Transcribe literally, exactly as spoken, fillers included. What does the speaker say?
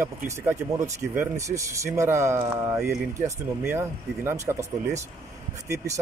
Αποκλειστικά και μόνο της κυβέρνησης, σήμερα η ελληνική αστυνομία, οι δυνάμεις καταστολής, χτύπησαν.